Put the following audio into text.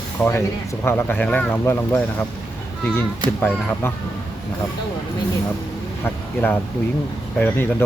ขอให้สุขภาพร่างกายแข็งแรงร่ำรวยร่ำรวยนะครับ ยิ่งๆขึ้นไปนะครับเนาะ นะครับ นะครับนักกีฬาลูกยิงไปแบบนี้โดนๆ